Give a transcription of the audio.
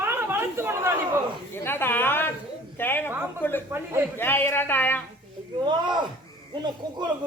வளர்த்து கொண்டுதான் இப்போ. என்னடா கேவ குக்குலு பள்ளியிலே. ஏ இரண்டாயா. ஐயோ, உன்னை குக்குலு.